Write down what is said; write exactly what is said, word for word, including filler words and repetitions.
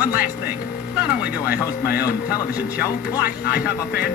One last thing. Not only do I host my own television show, but I have a fan.